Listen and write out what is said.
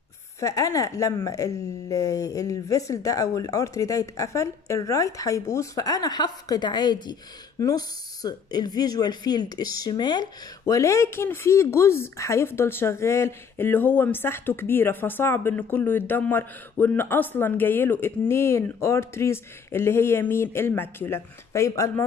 فأنا لما ال vessel ده أو ال artery ده يتقفل، ال right هيبوظ، فأنا هفقد عادي نص ال visual field الشمال، ولكن في جزء هيفضل شغال اللي هو مساحته كبيرة، فصعب ان كله يتدمر، وان أصلا جايله اتنين arteries اللي هي مين؟ ال macula. فيبقى.